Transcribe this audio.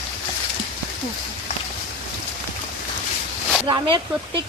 গ্রামের প্রত্যেক।